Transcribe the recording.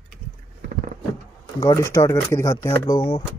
गाड़ी स्टार्ट करके दिखाते हैं आप लोगों को।